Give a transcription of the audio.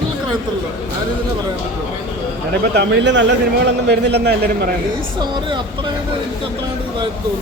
Crime thriller, ആ രീതിയിലേ പറയാൻ പറ്റുള്ളൂ. ഞാനിപ്പോ തമിഴിലെ നല്ല സിനിമകളൊന്നും വരുന്നില്ലെന്നാ എല്ലാവരും പറയുന്നത്. ഈ സ്റ്റോറി അത്രയായിട്ട് എനിക്ക് അത്രയായിട്ട് ഇതായിട്ട് തോന്നുന്നു.